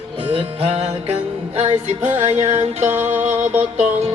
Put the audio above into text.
เปิดผ้ากังอายสิพาย่างต่อบ่ต้อง